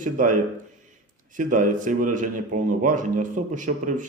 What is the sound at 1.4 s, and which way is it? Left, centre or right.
A man's voice, right.